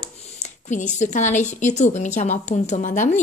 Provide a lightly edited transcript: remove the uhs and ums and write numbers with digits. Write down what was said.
Quindi sul canale YouTube mi chiamo appunto Madame.